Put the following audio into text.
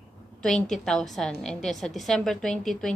20,000. And then sa December 20,